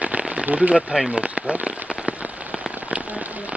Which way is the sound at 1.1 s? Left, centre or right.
Right.